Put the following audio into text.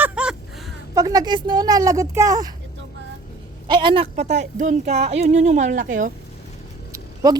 Pag nag-snow na, lagot ka. Ito malaki. Ay anak, patay. Doon ka. Ayun, yun yung malaki oh. Wag.